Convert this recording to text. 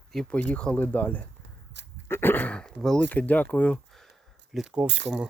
І поїхали далі. Велике дякую Літковському.